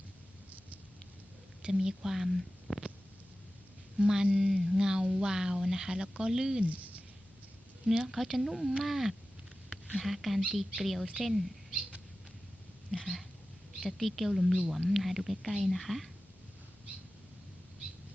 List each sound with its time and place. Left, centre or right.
1.7 s speech: centre
3.9 s speech: centre
6.7 s a sound: right
8.0 s speech: centre
12.9 s speech: centre